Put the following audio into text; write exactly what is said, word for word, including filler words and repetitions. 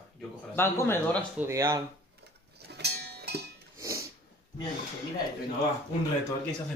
Yo cojo la Va al comedor a estudiar. Mira, mira. Venga, va, un reto, a ver quién se hace.